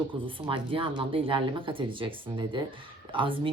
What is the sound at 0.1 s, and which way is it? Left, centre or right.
Speech, centre.